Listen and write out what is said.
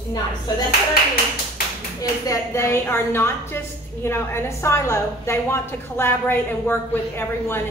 Nice. So that's what I mean, is that they are not just, you know, in a silo. They want to collaborate and work with everyone.